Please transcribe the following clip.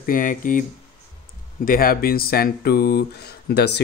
हैं कि they have been sent to the।